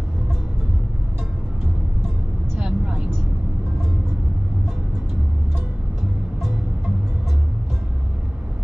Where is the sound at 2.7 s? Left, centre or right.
Centre.